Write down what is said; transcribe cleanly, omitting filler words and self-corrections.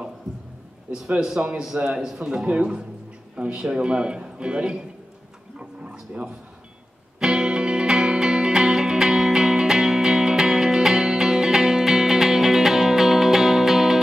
This first song is from The Who. I'm sure you'll know it. Are we ready? Let's be off.